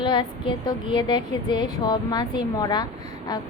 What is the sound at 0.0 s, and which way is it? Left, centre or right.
A woman's voice, centre.